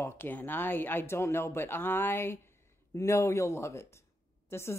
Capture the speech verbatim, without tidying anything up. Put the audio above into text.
Walk in. I, I don't know, but I know you'll love it. This is